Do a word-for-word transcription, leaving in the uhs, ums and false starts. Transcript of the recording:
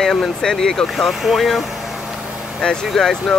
I am in San Diego, California. As you guys know,